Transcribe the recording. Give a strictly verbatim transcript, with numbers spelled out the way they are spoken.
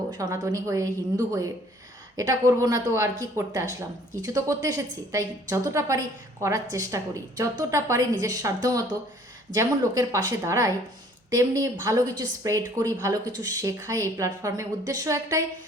সনাতনী হয়ে, হিন্দু হয়ে এটা করব না তো আর কি করতে আসলাম? কিছু তো করতে এসেছি। তাই যতটা পারি করার চেষ্টা করি, যতটা পারি নিজের সাধ্য মতো। যেমন লোকের পাশে দাঁড়াই, তেমনি ভালো কিছু স্প্রেড করি, ভালো কিছু শেখাই। এই প্ল্যাটফর্মের উদ্দেশ্য একটাই।